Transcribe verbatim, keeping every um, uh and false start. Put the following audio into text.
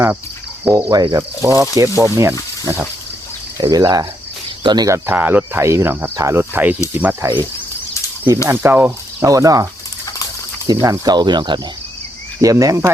โปะไว้กับบ่เก็บบ่เมียนนะครับ ใช้เวลา ตอนนี้ก็ทารถไถพี่น้องครับทารถไถที่สิมาไถ ทีมงานเก่าเอาเนาะ ทีมงานเก่าพี่น้องครับนี่ เตรียมแหนงไผ